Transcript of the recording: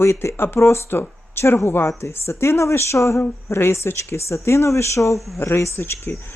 А просто чергувати сатиновий шов, рисочки, сатиновий шов, рисочки.